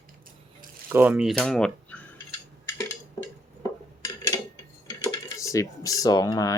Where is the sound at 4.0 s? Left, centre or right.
Centre.